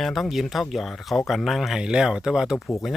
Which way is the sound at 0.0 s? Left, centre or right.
Centre.